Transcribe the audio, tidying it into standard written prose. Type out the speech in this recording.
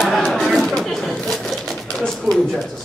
Just cool your jets.